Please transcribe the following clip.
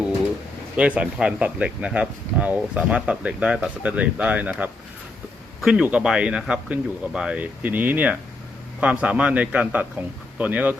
ด้วยสายพานตัดเหล็กนะครับ เอาสามารถตัดเหล็กได้ตัดสเตนเลสได้นะครับ ขึ้นอยู่กับใบนะครับ ขึ้นอยู่กับใบ ทีนี้เนี่ย ความสามารถในการตัดของตัวนี้ก็